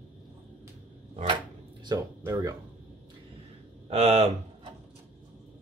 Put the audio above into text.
All right, so there we go.